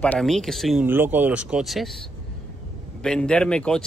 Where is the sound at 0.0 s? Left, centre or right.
Centre.